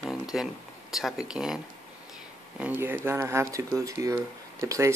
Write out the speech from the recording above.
And then tap again, and you're gonna have to go to the Play.